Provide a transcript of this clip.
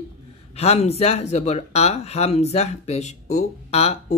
হামজা জবর আ, হামজা পেশ উ, আ।